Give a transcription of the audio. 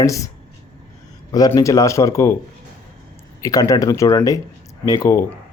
Friends, మొదటి నుంచి last వరకు ఈ కంటెంట్ను చూడండి, మీకు.